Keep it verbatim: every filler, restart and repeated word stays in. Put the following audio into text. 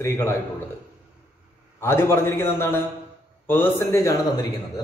സ്ത്രീകളായിട്ടുള്ളത്. ആദ്യം പറഞ്ഞിരിക്കുന്നത് എന്താണ്? പേഴ്സൻറ്റേജ് ആണ് തന്നിരിക്കുന്നത്.